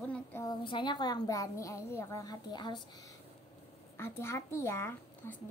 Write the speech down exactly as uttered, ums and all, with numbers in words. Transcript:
Atau misalnya kalau yang berani aja ya, kalau yang hati harus hati-hati ya, harus.